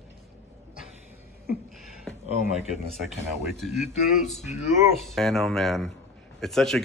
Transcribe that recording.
Oh my goodness, I cannot wait to eat this. Yes. Man, oh man. It's such a